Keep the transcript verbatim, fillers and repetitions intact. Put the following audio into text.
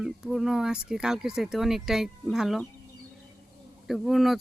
পূর্ণ আজকে কালকের চাইতে অনেকটাই ভালো। তো পূর্ণ।